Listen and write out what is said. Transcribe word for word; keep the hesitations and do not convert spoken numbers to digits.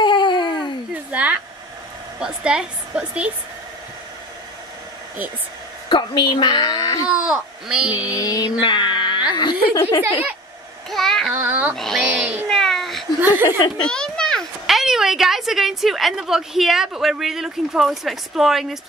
Who's that? What's this? What's this? It's got me ma. Got me ma. Did you say it? Got me ma. Anyway guys, we're going to end the vlog here, but we're really looking forward to exploring this